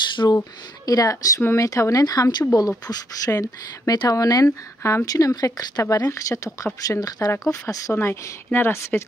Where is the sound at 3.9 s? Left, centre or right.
Left.